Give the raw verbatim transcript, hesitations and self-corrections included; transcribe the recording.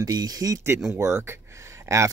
The heat didn't work after.